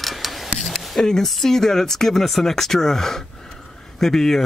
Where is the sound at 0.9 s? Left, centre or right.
Centre.